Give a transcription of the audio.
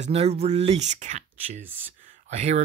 There's no release catches. I hear a